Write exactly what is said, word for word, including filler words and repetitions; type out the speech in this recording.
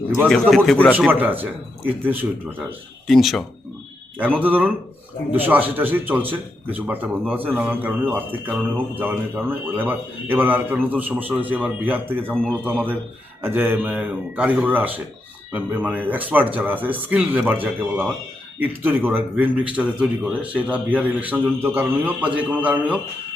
ত্রিপুরাতে তো মোট ত্রিপুরা- তিনশো ভাটা আছে, ইট তিনশো ইট ভাটা আছে। তিনশো। এর মধ্যে ধরুন দুশো আশি টাশি চলছে, কিছু ভাটা বন্ধ আছে নানান কারণে, আর্থিক কারণে হোক, জ্বালানির কারণে, লেবার। এবার আরেকটা নতুন সমস্যা হয়েছে, এবার বিহার থেকে যেমন মূলত আমাদের যে উম, কারিগররা আসে, উম, মানে এক্সপার্ট যারা আছে, স্কিল লেবার যাকে বলা হয়, ইট তৈরি করা, গ্রিন ব্রিক্সটা যে তৈরি করে, সেটা বিহার ইলেকশন জনিত কারণেই হোক বা যে কোনো কারণেই হোক।